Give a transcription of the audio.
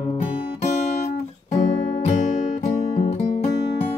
(no speech)